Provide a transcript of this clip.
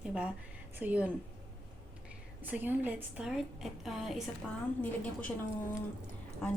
Diba? So, yun. So, yun, let's start. At isa pa, nilagyan ko siya ng